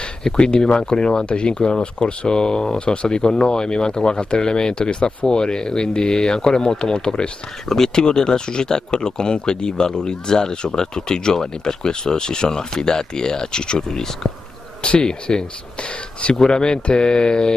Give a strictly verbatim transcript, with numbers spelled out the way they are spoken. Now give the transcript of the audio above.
E quindi mi mancano i novantacinque che l'anno scorso sono stati con noi, mi manca qualche altro elemento che sta fuori, quindi ancora è molto molto presto. L'obiettivo della società è quello comunque di valorizzare soprattutto i giovani, per questo si sono affidati a Ciccio Tudisco. Sì, sì, sicuramente.